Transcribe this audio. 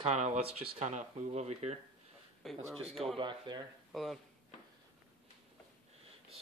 Let's just kind of move over here. Wait, let's just go back there. Hold on.